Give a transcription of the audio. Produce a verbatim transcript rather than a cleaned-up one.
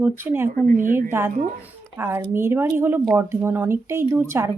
করছেন এখন মেয়ের দাদু। আর মেয়ের বাড়ি হলো বর্ধমান, অনেকটাই দূর, চার।